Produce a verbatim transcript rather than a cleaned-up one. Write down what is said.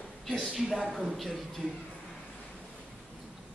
Qu'est-ce qu'il a comme qualité?